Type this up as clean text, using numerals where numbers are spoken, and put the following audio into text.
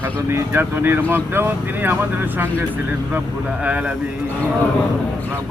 শত নির্যাতনের মধ্যেও তিনি আমাদের সঙ্গে ছিলেন রব্বুল আলামিন।